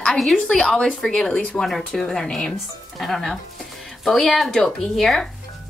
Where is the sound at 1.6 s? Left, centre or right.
Centre.